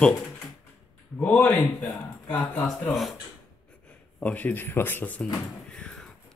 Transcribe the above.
Går inte. Katastrof. Oh shit, jag slår sönder.